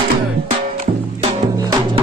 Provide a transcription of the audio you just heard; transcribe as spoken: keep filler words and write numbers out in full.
(no speech)